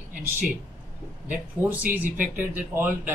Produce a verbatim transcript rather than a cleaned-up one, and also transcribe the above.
and shape. That four C is affected that all.